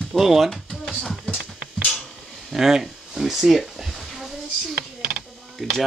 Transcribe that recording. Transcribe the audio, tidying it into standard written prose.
Little one. Little soccer. All right, let me see it. Having a seizure at the bottom. Good job.